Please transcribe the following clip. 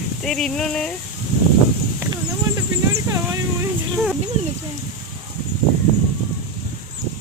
சரி, இன்னொன்று. களவாண்ட பின்னாடி களவாணி. என்ன பண்ணுச்சு?